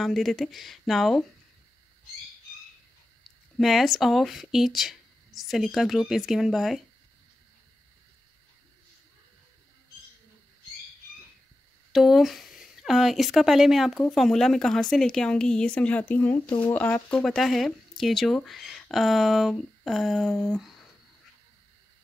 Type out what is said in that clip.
नाम दे देते। Now mass of each silica group is given by, तो इसका पहले मैं आपको फार्मूला में कहाँ से लेके आऊँगी ये समझाती हूँ। तो आपको पता है कि जो